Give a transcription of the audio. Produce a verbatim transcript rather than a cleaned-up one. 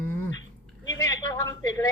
ม นี่แม่ก็ทำเสร็จแล้ว